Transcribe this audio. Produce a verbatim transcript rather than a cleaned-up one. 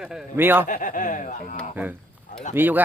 มีเหรอ เออ มีอยู่กะ